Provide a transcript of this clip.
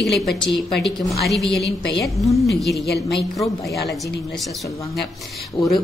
பற்றி படிக்கும் அறிவியலின் பெயர் நுண்ணுயிரியல், மைக்ரோபயாலஜின்னு இங்கிலீஷ்ல சொல்லுவாங்க. ஒரு